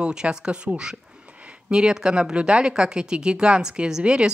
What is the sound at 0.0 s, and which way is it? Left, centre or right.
Speech, centre.